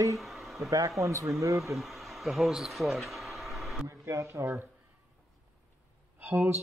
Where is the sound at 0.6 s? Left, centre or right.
Right.